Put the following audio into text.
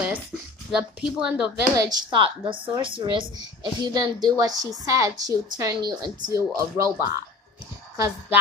The people in the village thought the sorceress, if you didn't do what she said, she would turn you into a robot. Because